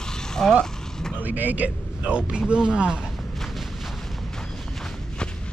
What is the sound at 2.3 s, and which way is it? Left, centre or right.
Speech, centre.